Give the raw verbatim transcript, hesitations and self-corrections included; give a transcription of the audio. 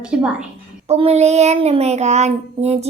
ဖြစ်ပါတယ်။ပုံပြင်လေးရဲ့နာမည်ကညံကြီး။